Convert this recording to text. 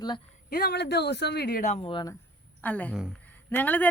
ഇനി നമ്മൾ ദിവസം വീഡിയോ ഇടാൻ പോവാണ് അല്ലേ? ഞങ്ങളിത്.